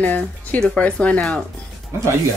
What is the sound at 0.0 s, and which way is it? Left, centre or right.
Speech, centre.